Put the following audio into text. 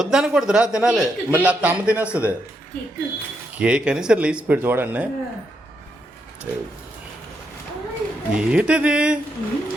వద్దనకూడదురా, తినాలి. మళ్ళీ ఆ తమ్మ తినేస్తుంది. కేక్ అని సరే లేచిపోయాడు చూడండి. ఏంటిది?